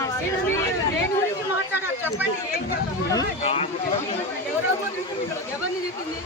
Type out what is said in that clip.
దేని గురించి మాట్లాడారు చెప్పండి. ఎవరిని తిట్టింది?